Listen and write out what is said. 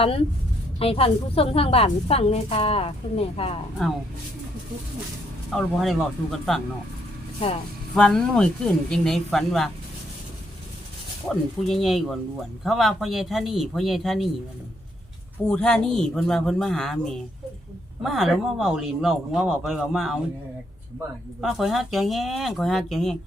นให้ท่านผู้ชมทางบ้านฟังเลยค่ะ คุณแม่ค่ะ เอา เราบ่ได้เว้าสู่กันฟังเนาะ ค่ะ ฝันเมื่อคืนจังได๋ฝันว่า คนผู้ใหญ่ๆอ้วนๆเขาว่าพ่อใหญ่ธานีพ่อใหญ่ธานีว่าซั่นปู่ธานีเพิ่นว่าเพิ่นมาหาแม่ มาแล้วมาเว้าเล่นเว้าหัวเว้าไปเว้ามาเอา ว่าข่อยฮักเจ้าแฮงข่อยฮักเจ้าแฮง